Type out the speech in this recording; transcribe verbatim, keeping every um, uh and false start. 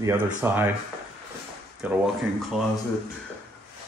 The other side, got a walk-in closet.